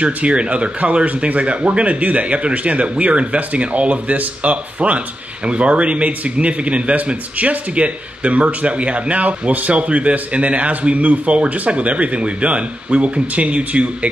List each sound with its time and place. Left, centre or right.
0.0 s speech: right